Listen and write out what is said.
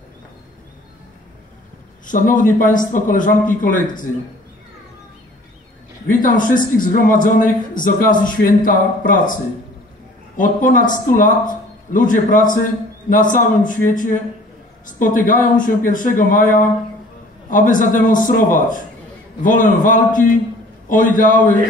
Szanowni Państwo, koleżanki i koledzy, witam wszystkich zgromadzonych z okazji Święta Pracy. Od ponad 100 lat ludzie pracy na całym świecie spotykają się 1 maja, aby zademonstrować wolę walki o ideały.